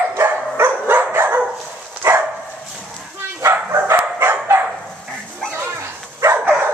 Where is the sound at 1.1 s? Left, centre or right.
Right.